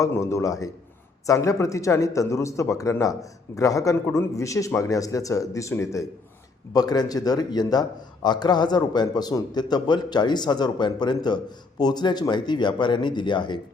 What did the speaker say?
नोंदवला आहे. चांगल्या प्रतीच्या आणि तंदुरुस्त बकऱ्यांना ग्राहकांकडून विशेष मागणी असल्याचं दिसून येत आहे. बकऱ्यांचे दर यंदा 11,000 रुपयांपासून ते तब्बल 40,000 रुपयांपर्यंत पोहोचल्याची माहिती व्यापाऱ्यांनी दिली आहे.